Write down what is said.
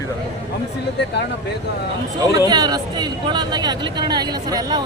ಹಂಸಿಲ್ಲದೆ ಕಾರಣ ಬೇಗ. ಮತ್ತೆ ರಸ್ತೆ ಇಲ್ಲಿ ಕೋಲಾರದಾಗೆ ಅಗಲೀಕರಣ ಆಗಿಲ್ಲ ಸರ್ ಎಲ್ಲ.